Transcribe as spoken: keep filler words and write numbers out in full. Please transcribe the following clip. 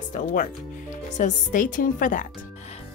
Still work. So stay tuned for that.